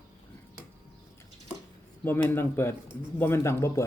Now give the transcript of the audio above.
บ่แม่นต้องเปิดบ่แม่นต้องบ่เปิด